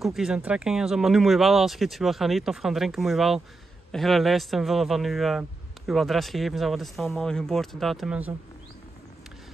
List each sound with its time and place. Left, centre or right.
0.0 s a man's voice: centre